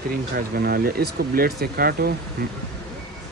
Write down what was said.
बेहतरीन छाछ बना लिया। इसको ब्लेड से काटो।